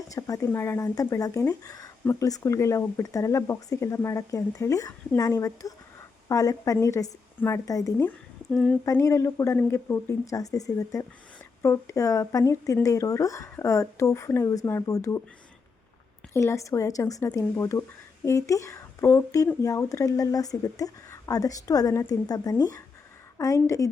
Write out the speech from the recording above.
ಚಪಾತಿ ಮಾಡೋಣ ಅಂತ ಬೆಳಗ್ಗೆನೇ ಮಕ್ಕಳು ಸ್ಕೂಲ್ಗೆಲ್ಲ ಹೋಗ್ಬಿಡ್ತಾರಲ್ಲ, ಬಾಕ್ಸಿಗೆಲ್ಲ ಮಾಡೋಕ್ಕೆ ಅಂಥೇಳಿ ನಾನಿವತ್ತು ಪಾಲಕ್ ಪನ್ನೀರ್ ಮಾಡ್ತಾಯಿದ್ದೀನಿ. ಪನ್ನೀರಲ್ಲೂ ಕೂಡ ನಿಮಗೆ ಪ್ರೋಟೀನ್ ಜಾಸ್ತಿ ಸಿಗುತ್ತೆ. ಪನ್ನೀರ್ ತಿನ್ನದೇ ಇರೋರು ತೋಫುನ ಯೂಸ್ ಮಾಡ್ಬೋದು, ಇಲ್ಲ ಸೋಯಾ ಚಂಕ್ಸ್ನ ತಿನ್ಬೋದು. ಈ ರೀತಿ ಪ್ರೋಟೀನ್ ಯಾವುದ್ರಲ್ಲೆಲ್ಲ ಸಿಗುತ್ತೆ ಆದಷ್ಟು ಅದನ್ನು ತಿಂತಾ ಬನ್ನಿ. ಆ್ಯಂಡ್ ಇದು.